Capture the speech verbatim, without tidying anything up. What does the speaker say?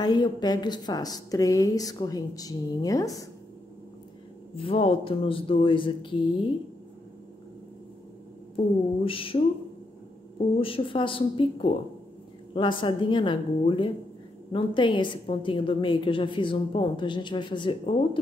Aí, eu pego e faço três correntinhas, volto nos dois aqui, puxo, puxo, faço um picô. Laçadinha na agulha, não tem esse pontinho do meio que eu já fiz um ponto, a gente vai fazer outro.